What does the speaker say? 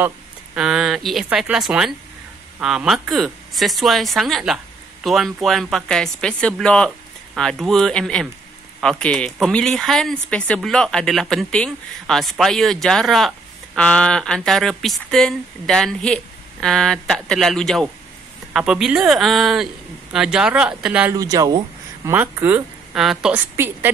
EFI class 1, maka sesuai sangatlah tuan puan pakai spacer block 2 mm. Okey, pemilihan spacer block adalah penting supaya jarak antara piston dan head tak terlalu jauh. Apabila jarak terlalu jauh, maka top speed tadi